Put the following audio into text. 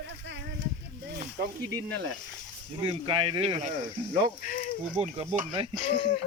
กองขี้ดินนั่นแหละ อย่าลืมไก่เด้อ ลก ผู้บุญกับบุญได้